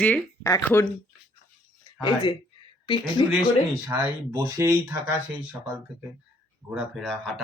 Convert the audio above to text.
যে এখন এই যে পিকনিক করে বসেই থাকা, সেই সকাল থেকে ঘোরাফেরা, হাঁটা।